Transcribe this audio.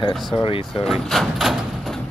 Sorry, sorry.